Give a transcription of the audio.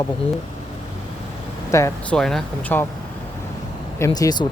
บ่ฮู้ แต่สวยนะ ผมชอบ MT